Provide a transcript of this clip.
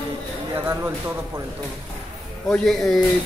Y a darlo el todo por el todo. Oye,